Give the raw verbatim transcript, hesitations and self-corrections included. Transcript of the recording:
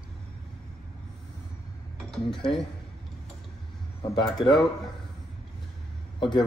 Okay, I'll back it out. I'll give